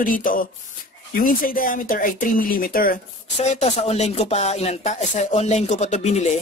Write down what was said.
Dito, yung inside diameter ay 3 mm. So ito sa online ko pa to binili.